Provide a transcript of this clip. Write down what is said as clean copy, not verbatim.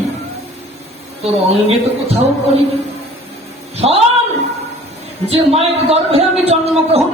তোর অঙ্গে তো কোথাও করিনি। শোন, যে মায়ের গর্ভে আমি জন্মগ্রহণ।